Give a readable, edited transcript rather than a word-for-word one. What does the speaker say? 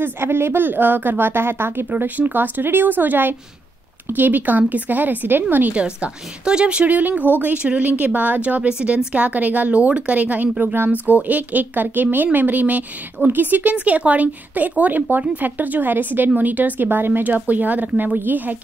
Available करवाता है ताकि production cost reduce हो जाए। ये भी काम किसका है? रेसिडेंट मॉनिटर्स का। तो जब शेड्यूलिंग हो गई, शेड्यूलिंग के बाद जॉब रेसिडेंट्स क्या करेगा? लोड करेगा इन प्रोग्राम्स को एक एक करके मेन मेमोरी में उनकी सीक्वेंस के अकॉर्डिंग। तो एक और इंपॉर्टेंट फैक्टर जो है रेसिडेंट मॉनिटर्स के बारे में जो आपको याद रखना है वो ये है।